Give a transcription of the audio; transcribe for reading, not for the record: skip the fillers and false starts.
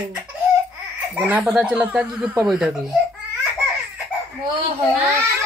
ना पता चलता कि ऊपर बैठा थी। ओहो।